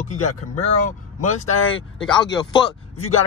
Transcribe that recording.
You got Camaro, Mustang. Nigga, I don't give a fuck if you got